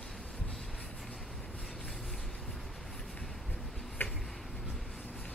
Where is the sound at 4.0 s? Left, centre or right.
Left.